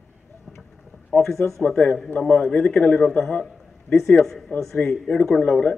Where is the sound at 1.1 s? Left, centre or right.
Left.